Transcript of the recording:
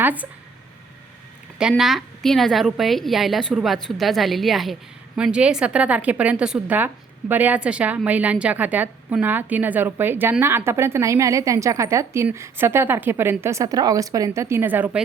त्यांना 3000 रुपये यायला सुरुवातसुद्धा झालेली आहे. म्हणजे 17 तारखेपर्यंतसुद्धा बऱ्याच अशा महिलांच्या खात्यात पुन्हा 3000 रुपये, ज्यांना आतापर्यंत नाही मिळाले त्यांच्या खात्यात 17 तारखेपर्यंत, 17 ऑगस्टपर्यंत 3000 रुपये.